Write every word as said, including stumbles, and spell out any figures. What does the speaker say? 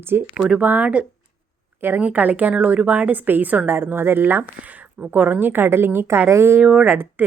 ഒരുപാട് ഇറങ്ങി കളിക്കാനുള്ള ഒരുപാട് സ്പേസ് ഉണ്ടായിരുന്നു. അതെല്ലാം കുറഞ്ഞ് കടലിങ്ങി കരയോടടുത്ത്.